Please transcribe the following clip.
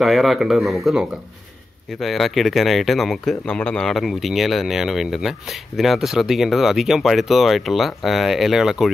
തയ്യാറാക്കേണ്ടത് നമുക്ക് നോക്കാം. ഇത് തയ്യാറാക്കിയെടുക്കാനായിട്ട് നമുക്ക് നമ്മുടെ നാടൻ മുരിങ്ങയില തന്നെയാണ് വേണ്ടുന്നത്. ഇതിനകത്ത് ശ്രദ്ധിക്കേണ്ടത് അധികം പഴുത്തതുമായിട്ടുള്ള ഇലകളൊക്കെ.